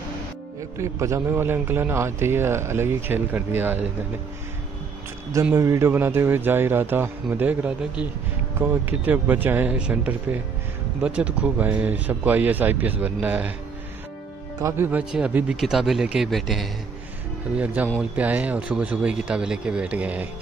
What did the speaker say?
एक तो ये पजामे वाले अंकल ने आते ही अलग ही खेल कर दिया आज इन्होंने। जब मैं वीडियो बनाते हुए जा ही रहा था, मैं देख रहा था कि कितने बच्चे आए हैं सेंटर पे। बच्चे तो खूब आए हैं, सबको IAS IPS बनना है। काफ़ी बच्चे अभी भी किताबें लेके ही बैठे हैं। अभी एग्ज़ाम हॉल पे आए हैं और सुबह सुबह ही किताबें लेके बैठ गए हैं।